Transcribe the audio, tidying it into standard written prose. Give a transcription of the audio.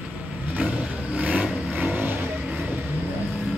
(no speech)